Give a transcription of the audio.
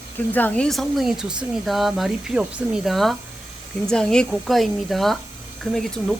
굉장히 성능이 좋습니다. 말이 필요 없습니다. 굉장히 고가입니다. 금액이 좀 높.